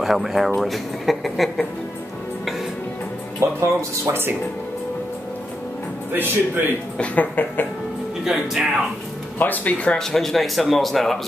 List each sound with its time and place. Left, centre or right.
0.0 s speech: centre
3.3 s speech: right
6.1 s speech: right
7.0 s speech: left
8.2 s speech: centre
9.4 s speech: left
9.9 s speech: centre